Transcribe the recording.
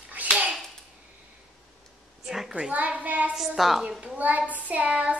Your Zachary, blood vessels stop. And your blood cells.